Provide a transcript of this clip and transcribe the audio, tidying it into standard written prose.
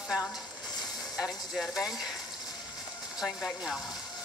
Found. Adding to databank. Playing back now.